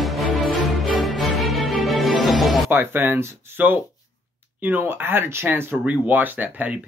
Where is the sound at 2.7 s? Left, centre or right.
Right.